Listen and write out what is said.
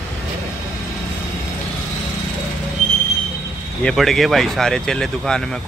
ये बढ़ गए भाई सारे चेले दुकान में।